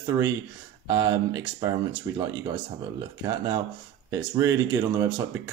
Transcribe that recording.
Three experiments we'd like you guys to have a look at. Now, it's really good on the website.